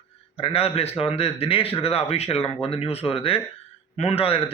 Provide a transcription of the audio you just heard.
ரெண்டாவது பிளேஸில் வந்து தினேஷ் இருக்கிறதா அஃபிஷியல் நமக்கு வந்து நியூஸ் வருது. மூன்றாவது இடத்துல.